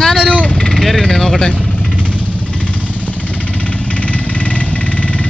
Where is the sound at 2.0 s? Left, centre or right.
Left.